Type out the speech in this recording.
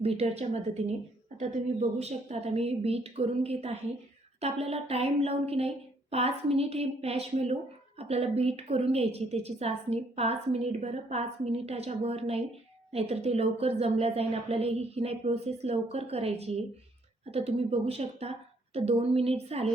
बीटरच्या मदतीने. आता तुम्ही बघू शकता, आता मी बीट करून घेत आहे. आता आपल्याला टाईम लावून की नाही 5 मिनिट हे मॅशमेलो आपल्याला बीट करून घ्यायची. त्याची चाचणी 5 मिनिट बरं, 5 मिनिटाच्या वर नाही, नाहीतर ते लवकर जमल्या जाईन. आपल्याला ही की नाही प्रोसेस लवकर करायची आहे. आता तुम्ही बघू शकता, आता 2 मिनिट झाले.